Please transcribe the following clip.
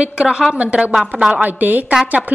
ក្រហមមិនត្រូវបានផ្ដល់ឲ្យទេការចាប់។